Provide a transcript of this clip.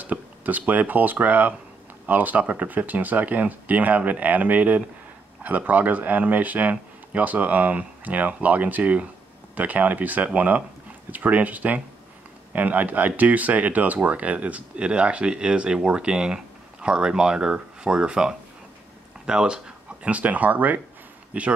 The display pulse graph, auto stop after 15 seconds. You can even have it animated, have the progress animation. You also, log into the account if you set one up. It's pretty interesting. And I do say it does work. It actually is a working heart rate monitor for your phone. That was Instant Heart Rate. Be sure